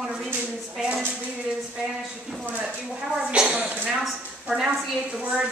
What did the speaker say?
Want to read it in Spanish, read it in Spanish. If you want to, however you want to pronunciate the word.